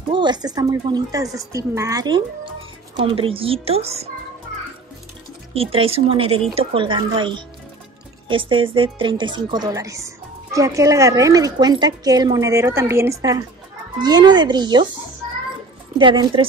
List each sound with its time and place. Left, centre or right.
0.1 s a woman's voice: centre
5.5 s a woman's voice: centre
16.0 s a woman's voice: centre